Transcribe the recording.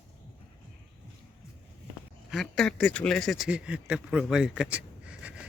হাঁটতে হাঁটতে চলে এসেছি একটা পুরো বাড়ির কাছে।